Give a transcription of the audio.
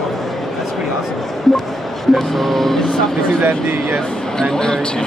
That's pretty awesome. So this is at the, yes, and